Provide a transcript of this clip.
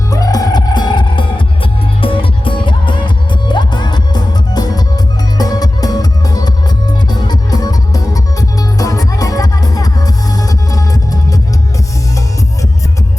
(no speech)